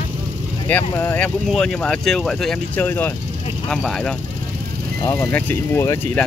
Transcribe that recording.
Em cũng mua nhưng mà trêu vậy thôi, em đi chơi thôi, thăm vải thôi. Đó, còn các chị mua, các chị đang.